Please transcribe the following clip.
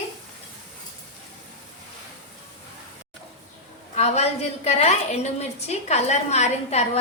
ఆవాలు, జీలకర్ర, ఎండుమిర్చి కలర్ మారిన తర్వాత.